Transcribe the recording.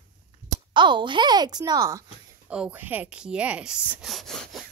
Oh, heck nah. Oh, heck yes.